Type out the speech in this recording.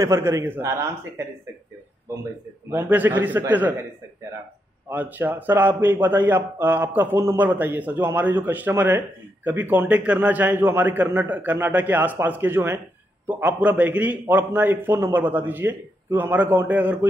Refer करेंगे sir? आराम से खरीद सकते हो बम्बई से। बॉम्बे से खरीद सकते हैं सर? खरीद सकते हैं आराम से। अच्छा सर, आप एक बताइए, आपका फ़ोन नंबर बताइए सर, जो हमारे जो कस्टमर है कभी कांटेक्ट करना चाहें, जो हमारे कर्नाटक के आसपास के जो हैं, तो आप पूरा बेकरी और अपना एक फ़ोन नंबर बता दीजिए कि हमारा कांटेक्ट अगर कोई।